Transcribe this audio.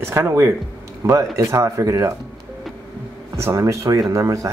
It's kind of weird, but it's how I figured it out. So let me show you the numbers I